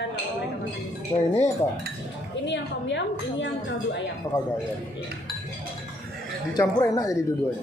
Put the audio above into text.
Kalau mereka makan. Nah, ini apa? Ini yang tom yum, ini yang kaldu ayam. Oh, kaldu ayam. Dicampur enak jadi dua-duanya.